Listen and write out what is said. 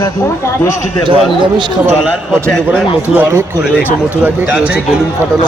যারা নিরামিষ খাবার পছন্দ করেন, মথুরা কেক রয়েছে, মথুরা কেক রয়েছে, বেলুন ফাটানো।